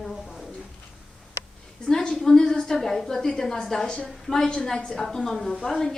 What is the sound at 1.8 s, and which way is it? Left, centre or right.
A woman's voice, centre.